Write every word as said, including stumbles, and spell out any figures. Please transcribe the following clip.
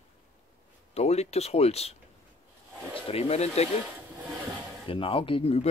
Da liegt das Holz. Jetzt drehen wir den Deckel. Genau gegenüber.